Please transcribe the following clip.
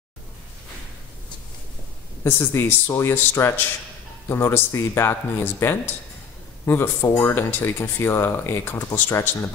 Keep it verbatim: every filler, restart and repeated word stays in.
This is the soleus stretch. You'll notice the back knee is bent. Move it forward until you can feel a, a comfortable stretch in the back.